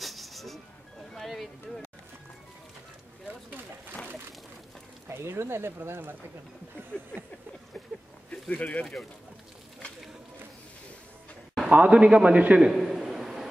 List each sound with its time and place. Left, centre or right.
0.0 s music: centre
1.1 s speech: centre
5.0 s a sound: right
5.4 s speech: right
8.3 s speech: centre
11.7 s a man's voice: right
12.6 s a sound: centre